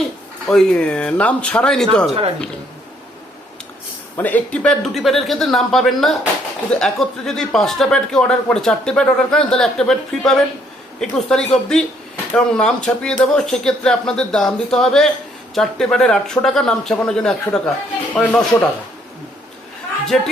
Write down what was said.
ওই নাম ছাড়াই নিতে হবে। ছাড়া নিতে হবে। মানে একটি প্যাড দুটি প্যাডের ক্ষেত্রে নাম পাবেন না, কিন্তু একত্রে যদি পাঁচটা প্যাডকে অর্ডার করে, চারটে প্যাড অর্ডার করেন, তাহলে একটা প্যাড ফ্রি পাবেন 21 তারিখ অবধি এবং নাম ছাপিয়ে দেবো। সেক্ষেত্রে আপনাদের দাম দিতে হবে চারটে প্যাডের 800 টাকা, নাম ছাপানোর জন্য 100 টাকা, মানে 900 টাকা। যেটি।